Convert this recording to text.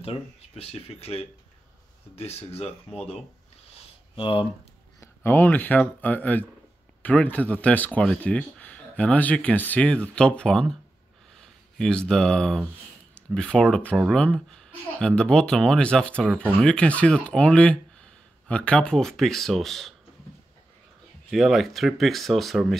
Specifically this exact model. I printed the test quality, and as you can see, the top one is the before the problem and the bottom one is after the problem. You can see that only a couple of pixels, yeah, like 3 pixels are missing.